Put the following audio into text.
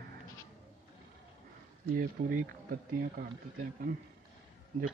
ये पूरी पत्तियां काट देते हैं अपन जो।